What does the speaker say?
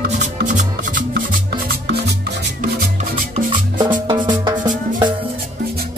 (no speech)